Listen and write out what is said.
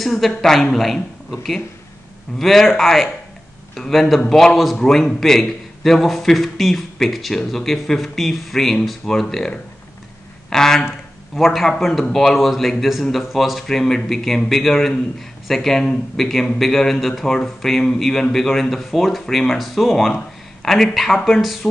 Is the timeline, okay, where when the ball was growing big, there were 50 pictures, okay, 50 frames were there. And what happened, the ball was like this in the first frame, it became bigger in second, became bigger in the third frame, even bigger in the fourth frame, and so on. And it happened so